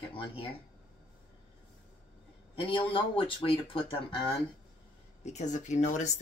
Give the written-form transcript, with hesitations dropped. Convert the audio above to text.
Get one here. And you'll know which way to put them on, because if you notice,